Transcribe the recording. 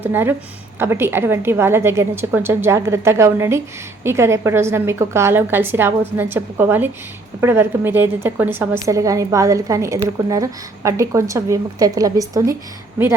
కాబట్టి అటువంటి వాళ్ళ దగ్గర నుంచి కొంచెం జాగ్రత్తగా ఉండండి. ఇక రేపటి రోజున మీకు కాలం కలిసి రాబోతుందని చెప్పుకోవాలి. ఇప్పటి వరకు మీరు ఏదైతే కొన్ని సమస్యలు కానీ బాధలు కానీ ఎదుర్కొన్నారో వాటికి కొంచెం విముక్తి అయితే లభిస్తుంది. మీరు.